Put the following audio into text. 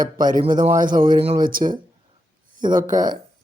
പരിമിതമായ സൗകര്യങ്ങൾ വെച്ച് ഇതൊക്കെ.